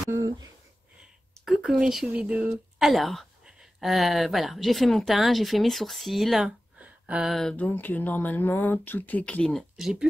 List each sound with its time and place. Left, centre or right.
1.8 s speech: centre
2.1 s speech: centre
3.4 s a sound: centre
3.9 s speech: centre
6.8 s a sound: centre
7.2 s speech: centre
7.5 s speech: left
9.4 s speech: centre
9.8 s speech: centre